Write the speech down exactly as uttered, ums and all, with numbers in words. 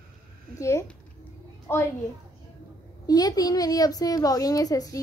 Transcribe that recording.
ये और ये ये तीन मेरी अब से व्लॉगिंग एसेसरीज।